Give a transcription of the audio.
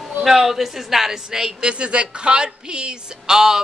No, this is not a snake. This is a cut piece of